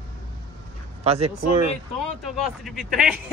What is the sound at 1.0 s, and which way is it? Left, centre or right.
Speech, centre.